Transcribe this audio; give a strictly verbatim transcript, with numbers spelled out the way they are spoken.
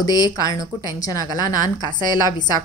ಯಾವುದೇ ಕಾರಣಕ್ಕೂ ಟೆನ್ಷನ್ ಆಗಲ್ಲ. ನಾನು ಕಸ ಎಲ್ಲ ಬಿಸಾಕ್.